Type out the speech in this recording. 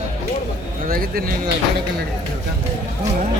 ಅದಾಗಿದ್ದು ನೀವು ಅಡ್ಡಾಡಕ್ಕೆ ನಡೀತದೆ.